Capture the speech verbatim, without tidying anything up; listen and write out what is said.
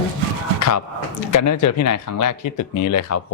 ครับกันเนอร์เจอพี่นายครั้งแรกที่ตึกนี้เลยครับ